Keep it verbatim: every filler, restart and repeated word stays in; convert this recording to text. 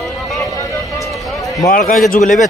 मालका के जुगले भी।